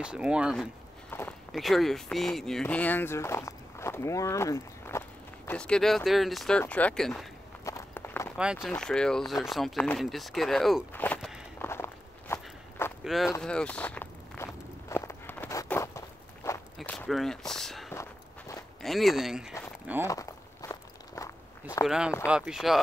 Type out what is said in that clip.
Nice and warm, and make sure your feet and your hands are warm, and just get out there and just start trekking. Find some trails or something and just get out. Get out of the house. Experience anything, you know? Just go down to the coffee shop.